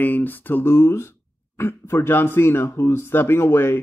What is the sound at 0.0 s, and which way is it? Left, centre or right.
Speech, left.